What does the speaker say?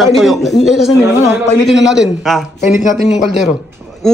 Tuyo. Painitin na natin. Ah. Painitin natin yung kaldero.